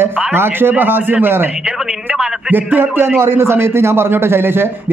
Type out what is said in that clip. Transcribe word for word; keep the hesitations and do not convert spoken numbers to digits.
ആക്ഷേപഹാസ്യം വേറെ. ചിലപ്പോ നിന്റെ മനസ്സിൽ വ്യക്തിഹത്യ എന്ന് പറയുന്ന സമയത്ത് ഞാൻ പറഞ്ഞോട്ടെ ശൈലേഷേ.